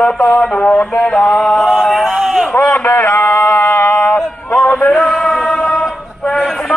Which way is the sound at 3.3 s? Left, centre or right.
Left.